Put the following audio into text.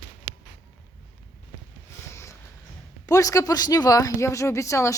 Польська поршньова. Я вже обіцяла,